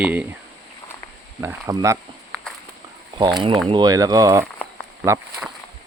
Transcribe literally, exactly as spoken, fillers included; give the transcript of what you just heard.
นะพำนัก ของหลวงรวยแล้วก็ รับ